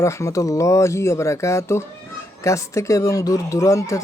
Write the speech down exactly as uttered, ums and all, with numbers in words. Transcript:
রহমতুল্লাহি বারাকাতু। কাছ থেকে এবং দূর দূরান্ত।